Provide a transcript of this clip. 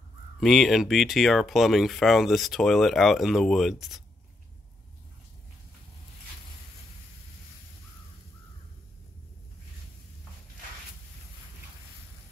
Me and BTR Plumbing found this toilet out in the woods.